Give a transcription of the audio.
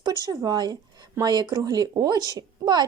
Спочиває, має круглі очі, бачить.